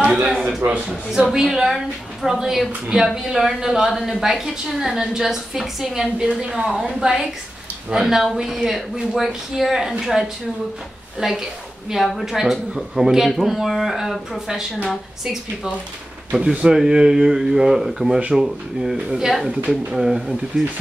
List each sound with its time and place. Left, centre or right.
0.0 s a sound: centre
0.6 s a man's voice: right
1.3 s a woman's voice: centre
16.3 s a woman's voice: centre